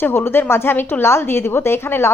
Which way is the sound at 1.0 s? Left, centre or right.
Left.